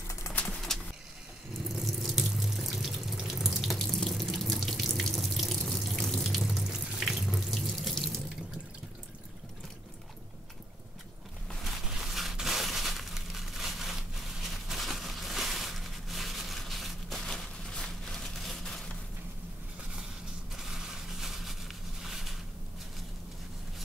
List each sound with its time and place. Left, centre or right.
0.3 s bird: centre
1.7 s water tap: centre
6.4 s sink: centre
11.8 s crushing: centre
14.7 s a sound: centre
20.5 s a sound: centre